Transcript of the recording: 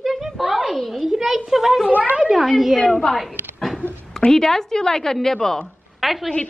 He likes to rest his head on you. He does do like a nibble. I actually hate